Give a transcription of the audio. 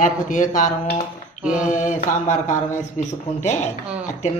లేకపోతే ఏ కారము ఏ సాంబార్ కారం వేసి పిసుక్కుంటే అది తిన్న.